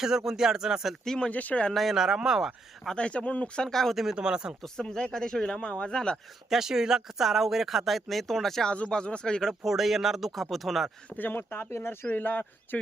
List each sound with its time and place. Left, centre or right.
0.0 s speech: centre
1.0 s speech: centre
1.3 s speech: left
1.7 s speech: centre
2.9 s speech: left
3.7 s speech: centre
3.9 s speech: centre
4.2 s speech: centre
4.6 s speech: centre
6.5 s speech: centre
8.7 s speech: left
9.6 s speech: centre
11.2 s speech: left
12.1 s speech: left